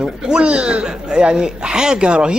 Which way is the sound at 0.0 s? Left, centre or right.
Right.